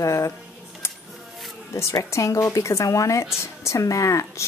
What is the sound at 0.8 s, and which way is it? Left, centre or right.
Music, left.